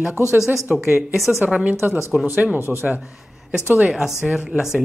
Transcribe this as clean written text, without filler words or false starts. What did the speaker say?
La cosa es esto, que esas herramientas las conocemos, o sea, esto de hacer las